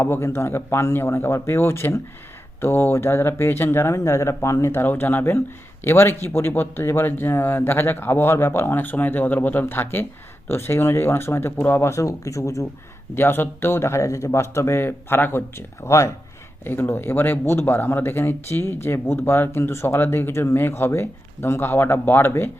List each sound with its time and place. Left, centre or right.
0.0 s speech: left
11.9 s speech: left
13.1 s speech: left
16.6 s speech: left